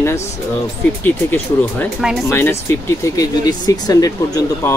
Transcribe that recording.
-50 থেকে শুরু হয়, -50 থেকে যদি 600 পর্যন্ত পাওয়া।